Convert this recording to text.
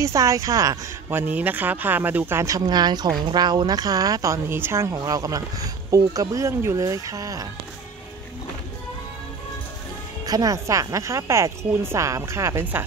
ดีไซน์ค่ะ วันนี้นะคะพามาดูการทำงานของเรานะคะ ตอนนี้ช่างของเรากำลังปูกระเบื้องอยู่เลยค่ะ ขนาดสระนะคะ8x3ค่ะ เป็นสระ